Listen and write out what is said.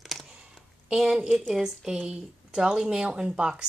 And it is a Dolly Mail unboxing.